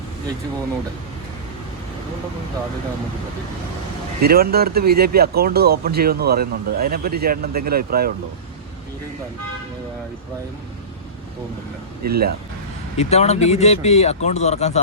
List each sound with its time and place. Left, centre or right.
4.2 s speech: right
12.0 s speech: right
13.0 s speech: centre